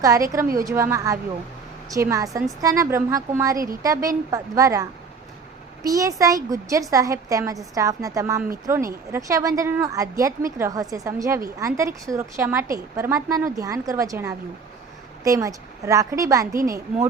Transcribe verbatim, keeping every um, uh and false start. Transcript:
કાર્યક્રમ યોજવામાં આવ્યો, જેમાં સંસ્થાના બ્રહ્માકુમારી રીટાબેન પ- દ્વારા પીએસઆઈ ગુજ્જર સાહેબ તેમજ સ્ટાફના તમામ મિત્રોને રક્ષાબંધનનું આધ્યાત્મિક રહસ્ય સમજાવી આંતરિક સુરક્ષા માટે પરમાત્માનું ધ્યાન કરવા જણાવ્યું, તેમજ રાખડી બાંધીને.